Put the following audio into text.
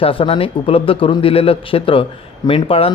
शासनाने उपलब्ध करून दिलेलं क्षेत्र मेंढपाळांना.